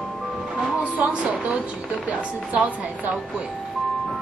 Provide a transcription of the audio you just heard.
然后双手都举，都表示招财招贵。